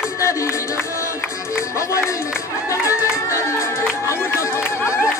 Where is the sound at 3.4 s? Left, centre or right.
Left.